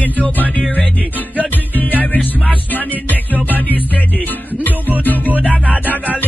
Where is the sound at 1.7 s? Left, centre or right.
Left.